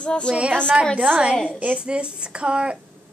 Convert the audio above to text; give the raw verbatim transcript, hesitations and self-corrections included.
Wait, I'm not done. Says. If this card.